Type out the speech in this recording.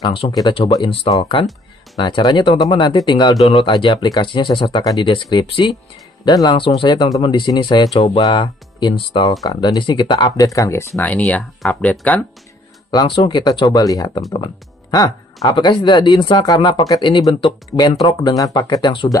Langsung kita coba installkan. Nah, caranya teman-teman nanti tinggal download aja aplikasinya, saya sertakan di deskripsi. Dan langsung saja teman-teman di sini saya coba installkan. Dan di sini kita updatekan guys. Nah, ini ya, updatekan. Langsung kita coba lihat teman-teman. Hah, aplikasi tidak diinstal karena paket ini bentuk bentrok dengan paket yang sudah